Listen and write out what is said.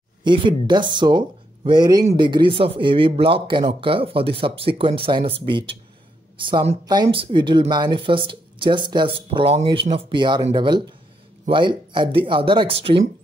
If it does so, varying degrees of AV block can occur for the subsequent sinus beat. Sometimes it will manifest just as prolongation of PR interval, while at the other extreme,